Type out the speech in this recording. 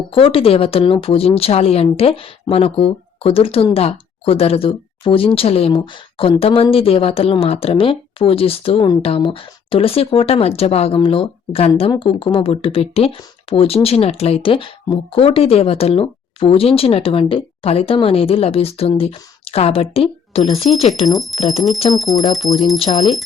ముక్కోటి దేవతలను పూజించాలి అంటే మనకు కుదురుతుందా? కుదరదు, పూజించలేము. కొంతమంది దేవతలను మాత్రమే పూజిస్తూ ఉంటాము. తులసి కోట మధ్య భాగంలో గంధం కుంకుమ బొట్టు పెట్టి పూజించినట్లయితే ముక్కోటి దేవతలను పూజించినటువంటి ఫలితం అనేది లభిస్తుంది. కాబట్టి తులసి చెట్టును ప్రతినిత్యం కూడా పూజించాలి.